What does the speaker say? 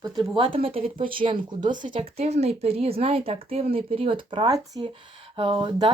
Потребуватимете відпочинку, досить активний період, знаєте, активний період праці.